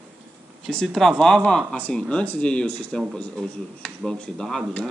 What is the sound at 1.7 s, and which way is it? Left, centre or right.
Speech, left.